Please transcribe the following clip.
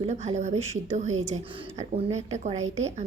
ভালোভাবে সিদ্ধ হয়ে যায়। আর অন্য একটা কড়াইতে।